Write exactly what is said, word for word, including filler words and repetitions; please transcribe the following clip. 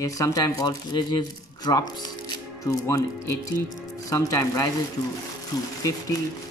Sometimes voltages drops to one eighty, sometimes rises to two fifty.